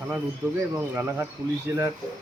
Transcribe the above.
থানার উদ্যোগে এবং রানাঘাট পুলিশ জেলার